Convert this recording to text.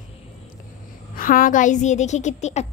हाँ गाइस, ये देखिए कितनी।